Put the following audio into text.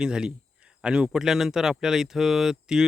झाली आणि उपटल्यानंतर आपल्याला इथं तीळ.